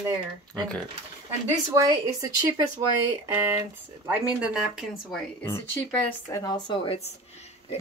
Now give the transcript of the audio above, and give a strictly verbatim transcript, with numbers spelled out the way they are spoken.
Layer. And, Okay. And this way is the cheapest way, and I mean the napkins way. It's the cheapest, and also it's.